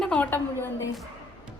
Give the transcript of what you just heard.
നോട്ടം മുഴുവൻ ദേ.